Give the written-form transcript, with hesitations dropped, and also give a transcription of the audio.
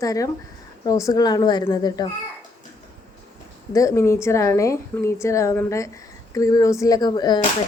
തരം റോസുകളാണ് വരുന്നത് കേട്ടോ. ഇത് മിനിയേച്ചറാണ്. മിനിയേച്ചർ നമ്മുടെ ക്രീ റോസിലൊക്കെ.